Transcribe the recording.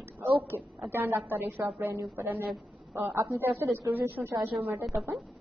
Okay, ધ્યાન રાખતા રહીશું આપણે એની ઉપર. અને આપની તરફથી ડિસ્ક્લોઝર શું છે આજના માટે, તપન?